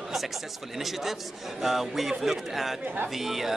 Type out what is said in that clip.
Successful initiatives. We've looked at the